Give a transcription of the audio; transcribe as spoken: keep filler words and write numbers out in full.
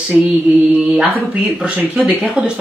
Οι άνθρωποι που προσελκύονται και έρχονται στο